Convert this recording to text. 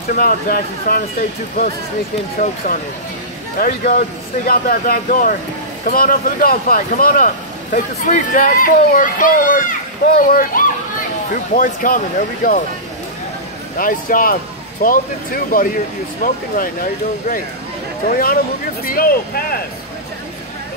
Him out, Jack. He's trying to stay too close to sneak in chokes on you. There you go. Sneak out that back door. Come on up for the dogfight. Come on up. Take the sweep, Jack. Forward, forward, forward. 2 points coming. There we go. Nice job. 12-2, buddy. You're smoking right now. You're doing great. Toriano, move your feet. Let's go. Pass.